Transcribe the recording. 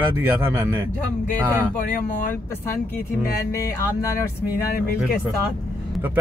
दिया था मैंने। जब हम गए थे एम्पोरियम मॉल, पसंद की थी मैंने, आमना ने और समीना ने मिलके साथ। तो।